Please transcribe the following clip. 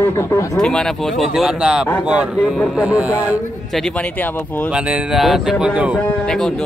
Di mana, Bos? Bogor. Jakarta, Bogor. Jadi panitia apa, Bos? Panitia taekwondo. Taekwondo.